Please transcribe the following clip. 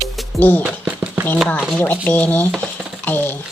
นี่เมนบอร์ดนี่ USB นี้ไอ